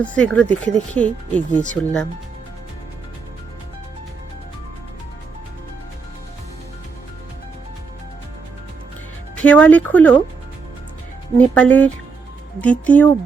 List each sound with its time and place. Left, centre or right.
0.0 s speech: centre
9.3 s speech: centre
11.3 s speech: centre